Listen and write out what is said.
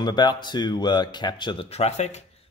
I'm about to capture the traffic.